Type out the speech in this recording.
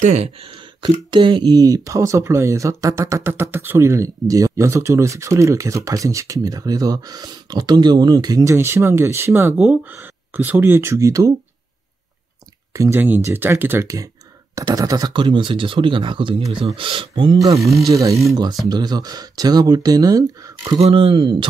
때 그때 이 power supply에서 따딱딱딱딱딱 소리를 이제 연속적으로 소리를 계속 발생시킵니다. 그래서 어떤 경우는 굉장히 심하고 그 소리의 주기도 굉장히 이제 짧게 짧게 따다다다닥 거리면서 이제 소리가 나거든요. 그래서 뭔가 문제가 있는 것 같습니다. 그래서 제가 볼 때는 그거는.